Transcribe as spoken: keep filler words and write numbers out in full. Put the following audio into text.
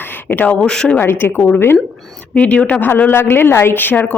এটা অবশ্যই বাড়িতে করবেন। ভিডিওটা ভালো লাগলে লাইক, শেয়ার।